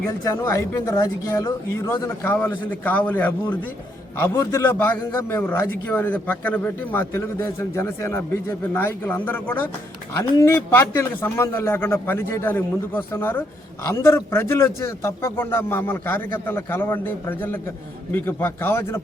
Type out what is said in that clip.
గెలిచాను, అయిపోయింది రాజకీయాలు. ఈ రోజున కావాల్సింది కావలి అభివృద్ధి. అభివృద్ధిలో భాగంగా మేము రాజకీయం అనేది పక్కన పెట్టి మా తెలుగుదేశం, జనసేన, బీజేపీ నాయకులు అందరూ కూడా అన్ని పార్టీలకు సంబంధం లేకుండా పనిచేయడానికి ముందుకు వస్తున్నారు. అందరూ ప్రజలు వచ్చి తప్పకుండా మమ్మల్ని కార్యకర్తలు కలవండి, ప్రజలకు మీకు కావాల్సిన.